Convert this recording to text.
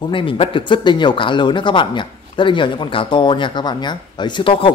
Hôm nay mình bắt được rất là nhiều cá lớn đó các bạn nhỉ. Rất là nhiều những con cá to nha các bạn nhé. Ấy, siêu to khổng.